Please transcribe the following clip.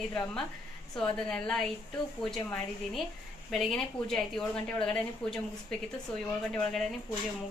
ಇದ್ರು ಅಮ್ಮ. ಸೊ ಅದನ್ನೆಲ್ಲ ಇಟ್ಟು ಪೂಜೆ ಮಾಡಿದ್ದೀನಿ. ಬೆಳಗ್ಗೆನೇ ಪೂಜೆ ಆಯಿತು. 7 ಗಂಟೆ ಒಳಗಡೆನೆ ಪೂಜೆ ಮುಗಿಸ್ಬೇಕಿತ್ತು. ಸೊ 7 ಗಂಟೆ ಒಳಗಡೆನೆ ಪೂಜೆ.